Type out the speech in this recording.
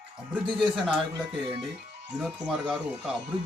అభివృద్ధి చేసే నాయకులకే వేయండి. వినోద్ కుమార్ గారు ఒక అభివృద్ధి.